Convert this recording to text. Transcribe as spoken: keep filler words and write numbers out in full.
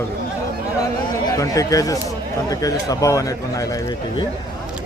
Twenty kgs twenty kgs above అనేవి ఉన్నాయి live weight ఇవి.